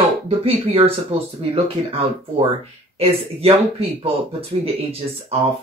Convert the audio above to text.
The people you're supposed to be looking out for is young people between the ages of